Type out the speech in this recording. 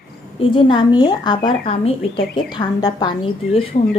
এই যে নামিয়ে আবার আমি এটাকে ঠান্ডা পানি দিয়ে সুন্দর।